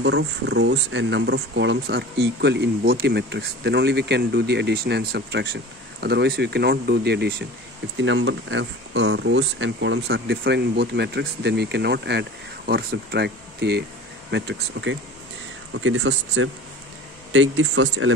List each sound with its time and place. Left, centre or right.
0.0 s speech: right